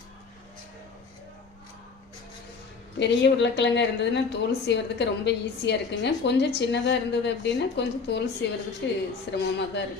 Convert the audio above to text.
பெரிய உருளைக்கிழங்கா இருந்ததுன்னா தோல் சீவுறதுக்கு ரொம்ப ஈஸியாக இருக்குங்க. கொஞ்சம் சின்னதாக இருந்தது அப்படின்னா கொஞ்சம் தோல் சீவுறதுக்கு சிரமமாக தான் இருக்குது.